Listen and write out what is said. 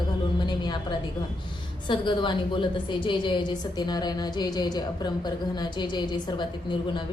घालून मने मी अपराधी घन. सद्गदवाणी बोलत असे. जय जय जय सत्यनारायणा, जय जय जय अपरंपर गहना, जय जय जय सर्वातीत निर्गुणा.